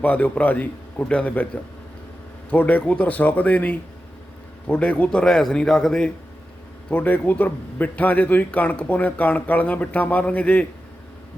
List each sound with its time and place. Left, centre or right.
0.0 s a man's voice: centre
2.5 s a man's voice: centre
6.9 s a man's voice: left